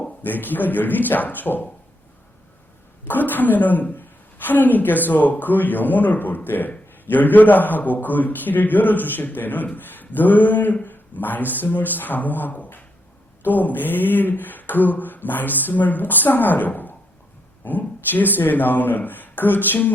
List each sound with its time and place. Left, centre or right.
0.2 s a woman's voice: left
3.1 s a woman's voice: left